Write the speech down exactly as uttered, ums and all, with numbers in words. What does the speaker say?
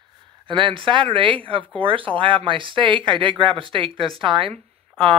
And then Saturday, of course, I'll have my steak. I did grab a steak this time. Um,